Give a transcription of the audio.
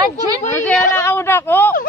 Imagine. Kasi na ako dako.